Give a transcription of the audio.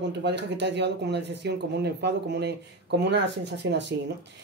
Con tu pareja que te has llevado como una decepción, como un enfado, como una sensación así, ¿no?